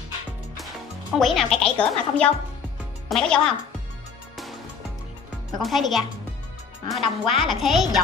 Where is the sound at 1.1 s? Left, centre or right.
Centre.